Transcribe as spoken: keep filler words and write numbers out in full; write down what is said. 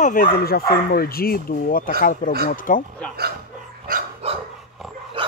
Uma vez ele já foi mordido ou atacado por algum outro cão? Já.